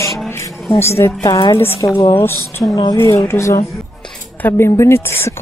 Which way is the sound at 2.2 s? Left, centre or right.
Left.